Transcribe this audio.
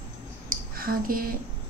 ಹಾಗೆ.